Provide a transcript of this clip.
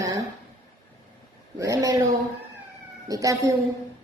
Gửi Melo, Metafield.